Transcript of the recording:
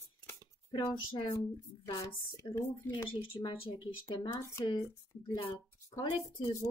Proszę Was również, jeśli macie jakieś tematy dla kolektywu,